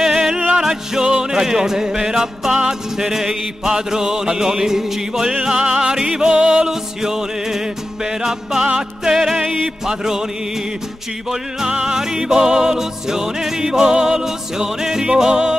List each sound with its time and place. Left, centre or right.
0.0 s music: centre
5.4 s music: right
6.6 s music: centre
11.8 s music: right